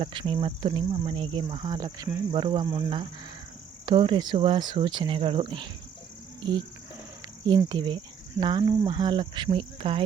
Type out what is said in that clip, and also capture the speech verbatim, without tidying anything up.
ಲಕ್ಷ್ಮಿ ಮತ್ತು ನಿಮ್ಮ ಮನೆಗೆ ಮಹಾಲಕ್ಷ್ಮಿ ಬರುವ ಮುನ್ನ ತೋರಿಸುವ ಸೂಚನೆಗಳು ಈ ಇಂತಿವೆ. ನಾನು ಮಹಾಲಕ್ಷ್ಮಿ.